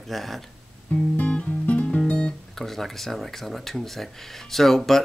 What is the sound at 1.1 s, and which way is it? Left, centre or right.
Music, left.